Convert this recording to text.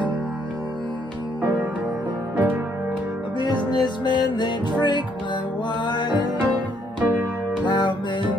Businessmen, they drink my wine. Plowmen,